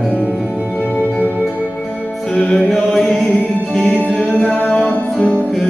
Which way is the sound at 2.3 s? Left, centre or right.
Centre.